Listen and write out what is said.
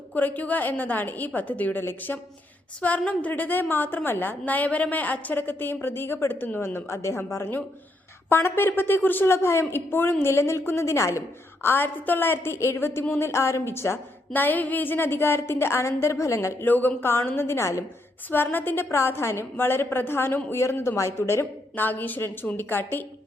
കുറയ്ക്കുക എന്നതാണ് ഈ പദ്ധതിയുടെ ലക്ഷ്യം. സ്വർണം ദൃഢതയെ മാത്രമല്ല, നയപരമായ അച്ചടക്കത്തെയും പ്രതീകപ്പെടുത്തുന്നുവെന്നും അദ്ദേഹം പറഞ്ഞു. പണപ്പെരുപ്പത്തെക്കുറിച്ചുള്ള ഭയം ഇപ്പോഴും നിലനിൽക്കുന്നതിനാലും 1973-ൽ ആരംഭിച്ച നയവിവേചന അധികാരത്തിന്റെ അനന്തരഫലങ്ങൾ ലോകം കാണുന്നതിനാലും സ്വർണത്തിന്റെ പ്രാധാന്യം വളരെ പ്രധാനവും ഉയർന്നതുമായി തുടരും, നാഗേശ്വരൻ ചൂണ്ടിക്കാട്ടി.